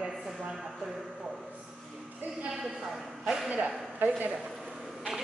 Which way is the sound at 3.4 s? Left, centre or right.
Right.